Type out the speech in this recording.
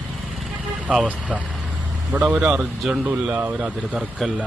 അവസ്ഥ. ഇവിടെ ഒരു അർജന്റും ഇല്ല, ഒരു അതിര് തർക്കമില്ല.